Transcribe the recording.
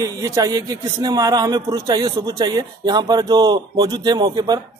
ये चाहिए कि किसने मारा, हमें प्रूफ चाहिए, सबूत चाहिए। यहाँ पर जो मौजूद थे मौके पर।